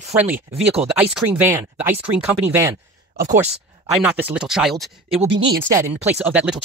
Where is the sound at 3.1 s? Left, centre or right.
Right.